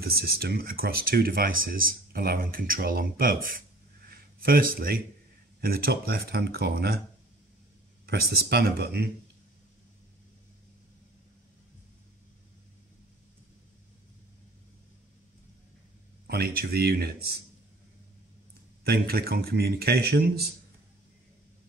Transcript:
The system across two devices, allowing control on both. Firstly, in the top left hand corner, press the spanner button on each of the units. Then click on Communications.